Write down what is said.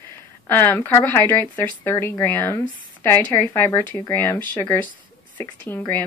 Carbohydrates, there's 30 grams. Dietary fiber, 2 grams. Sugars, 16 grams.